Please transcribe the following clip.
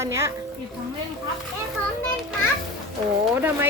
อนเนี้ย เก็บของเล่นครับ เก็บของเล่นครับ โอ้ทำไม